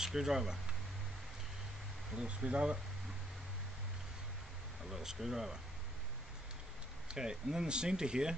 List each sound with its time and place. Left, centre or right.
0.0 s speech: centre
2.1 s speech: right
4.8 s speech: centre
7.2 s speech: centre